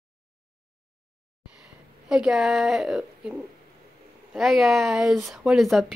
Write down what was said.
Hey guys, what is up,